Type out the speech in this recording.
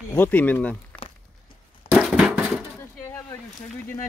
Вот именно. Это ж я говорю, что люди.